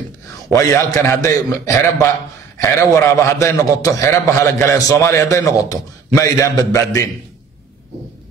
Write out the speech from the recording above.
Waayo halkan hadday xere waraaba hadday noqoto, xere bahalagaleen Soomaaliya hadday noqoto, ma aydaan badbaadeen.